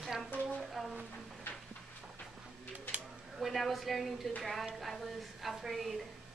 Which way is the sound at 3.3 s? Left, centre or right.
Centre.